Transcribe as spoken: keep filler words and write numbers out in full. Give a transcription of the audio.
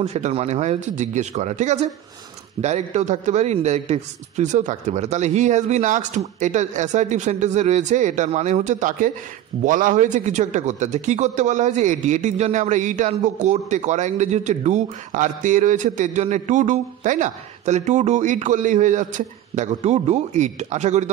সেটার মানে হয় হচ্ছে জিজ্ঞেস করা, ঠিক আছে? ডাইরেক্টেও থাকতে পারে, ইনডাইরেক্ট স্পিচেও থাকতে পারে। তাহলে he has been asked, এটা অ্যাসার্টিভ সেন্টেন্সে রয়েছে, এটার মানে হচ্ছে তাকে বলা হয়েছে কিছু একটা করতে। আচ্ছা, কী করতে বলা হয়েছে? এটি। এটির জন্য আমরা ইট আনবো। করতে, করা ইংরেজি হচ্ছে ডু, আর তে রয়েছে, তের জন্য টু do, তাই না? তাহলে to do it করলেই হয়ে যাচ্ছে। দেখো, to do it. আশা করি।